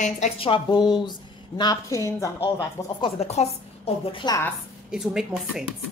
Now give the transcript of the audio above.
Extra bowls, napkins, and all that. But of course, in the course of the class, it will make more sense.